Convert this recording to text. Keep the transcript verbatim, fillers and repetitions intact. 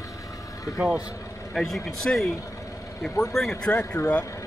Because as you can see, if we bring a tractor up,